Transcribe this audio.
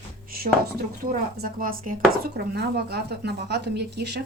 Що структура закваски, яка з цукром, набагато, набагато м'якіша.